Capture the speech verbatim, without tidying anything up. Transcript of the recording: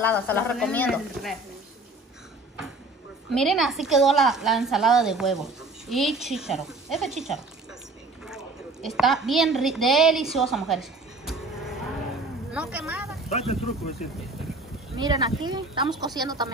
Se las recomiendo. Miren, así quedó la, la ensalada de huevo y chícharo. Ese chícharo está bien deliciosa, mujeres. No quemada. Miren, aquí estamos cociendo también.